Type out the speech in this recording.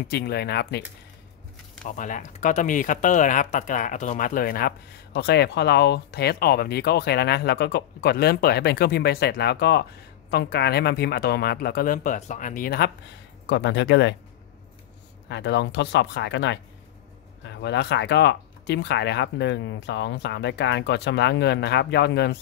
ริง ๆ เลยนะครับนี่ ออกมาแล้ว ก็จะมีคัตเตอร์นะครับ ตัดกระดาษอัตโนมัติเลยนะครับ โอเค พอเรา test ออกแบบนี้ก็โอเคแล้วนะเราก็กดเลื่อนเปิดให้เป็นเครื่องพิมพ์ใบเสร็จแล้วก็ต้องการให้มันพิมพ์อัตโนมัติเราก็เลื่อนเปิด 2 อันนี้นะครับ กดบันทึกได้เลยจะลองทดสอบขายกันหน่อยเวลาขายก็จิ้มขายเลยครับ 1 2 3 รายการกดชำระเงินนะครับ ยอดเงิน